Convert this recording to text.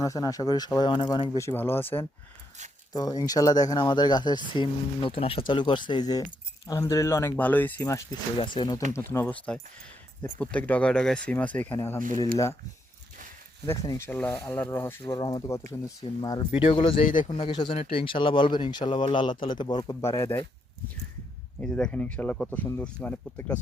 আছেন? আশা করি সবাই অনেক অনেক বেশি ভালো আছেন। তো ইনশাল্লাহ দেখেন আমাদের গাছের সিম নতুন আসা চালু করছে। এই যে আলহামদুলিল্লাহ অনেক ভালোই সিম আসতেছে গাছে নতুন নতুন অবস্থায়। যে প্রত্যেক ডগায় ডগায় সিম আছে এখানে আলহামদুলিল্লাহ। দেখছেন ইনশাল্লাহ আল্লাহর রহমতে কত সুন্দর সিম। আর ভিডিওগুলো যেই দেখুন না কিছু একটু ইনশাল্লাহ বলবেন, ইনশাল্লাহ বললে আল্লাহ তাআলা বরকত বাড়ায় দেয়। এই যে দেখেন ইনশাল্লাহ কত সুন্দর, মানে প্রত্যেকটা।